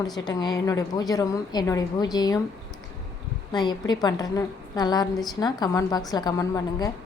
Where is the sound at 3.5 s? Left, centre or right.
Centre.